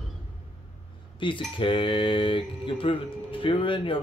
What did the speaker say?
Piece of cake. You've proven your